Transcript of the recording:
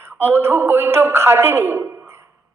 Madhu Kaitabha ঘাতিনী।